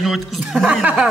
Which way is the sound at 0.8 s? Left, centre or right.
Centre.